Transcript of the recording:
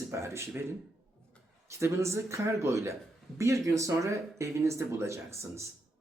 Siparişi verin. Kitabınızı kargoyla bir gün sonra evinizde bulacaksınız.